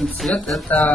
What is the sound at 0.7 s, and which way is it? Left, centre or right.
Speech, left.